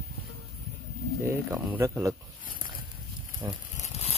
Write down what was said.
Chế cộng rất là lực.